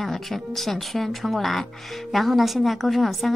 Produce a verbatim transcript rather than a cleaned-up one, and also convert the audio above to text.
样的针线圈穿过来，然后呢，现在钩针有三个。